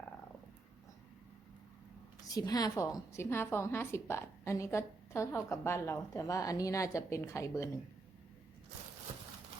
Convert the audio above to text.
15 ฟอง 15 ฟอง 50 บาท อันนี้ก็เท่าๆกับบ้านเรา แต่ว่าอันนี้น่าจะเป็นไข่เบอร์ 1